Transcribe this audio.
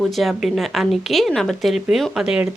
பூஜை அப்படின்னு அன்றைக்கி நம்ம திருப்பியும் அதை எடுத்து.